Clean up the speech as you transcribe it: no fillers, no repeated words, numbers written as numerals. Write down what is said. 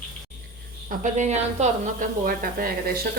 അപ്പോൾ ഇത് ഞാൻ തുറന്നു നോക്കാൻ പോവാട്ടോ. അപ്പോൾ ഏകദേശമൊക്കെ.